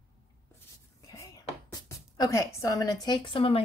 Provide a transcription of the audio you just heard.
Okay, so I'm going to take some of my